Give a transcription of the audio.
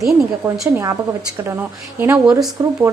நீங்கள் கொஞ்சம் ஞாபகம் வச்சுக்கிடணும். ஏன்னா ஒரு ஸ்க்ரூ.